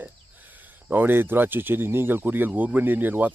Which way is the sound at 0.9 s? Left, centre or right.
Right.